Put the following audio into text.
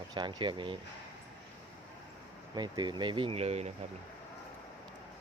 ช้างเชือกนี้ ไม่ตื่นไม่วิ่งเลยนะครับ